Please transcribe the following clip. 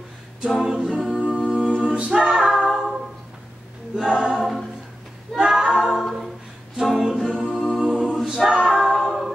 Don't lose love, love, love. Don't lose love.